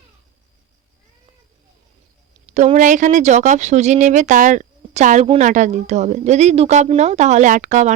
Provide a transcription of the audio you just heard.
তোমরা এখানে য কাপ সুজি নেবে তার 4 গুণ আটা দিতে হবে। যদি 2 কাপ নাও তাহলে 8 কাপ।